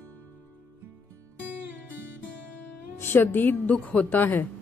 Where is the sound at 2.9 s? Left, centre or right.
Left.